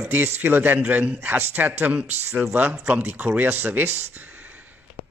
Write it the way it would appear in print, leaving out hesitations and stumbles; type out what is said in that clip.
This Philodendron Hastatum Silver from the Korea service.